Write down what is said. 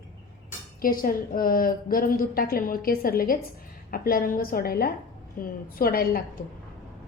केशर गरम दूध टाकल्यामुळे केसर लगेच आपला रंग सोडायला लागतो.